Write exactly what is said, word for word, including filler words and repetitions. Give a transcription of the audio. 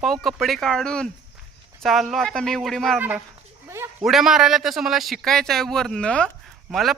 पाव कपडे काढून चाललो आता मी उडी मारणार. उड्या मारायला तसं मला शिकायचं आहे वरनं मला.